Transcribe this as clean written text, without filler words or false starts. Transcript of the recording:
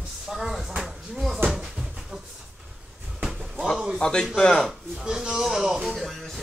下がらない、下がらない。自分は下がらない。あと1分。 1分だぞ。